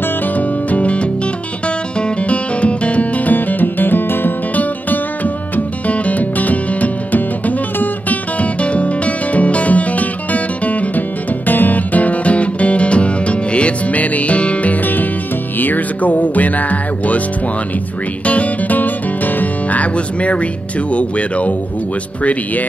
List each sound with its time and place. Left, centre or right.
0.4 s music: left
3.3 s music: left
4.6 s music: left
18.2 s music: left
18.8 s music: left
20.9 s speech: left